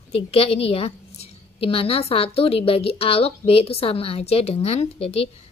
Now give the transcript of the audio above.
3 ini ya. Dimana 1 dibagi A log B itu sama aja dengan, jadi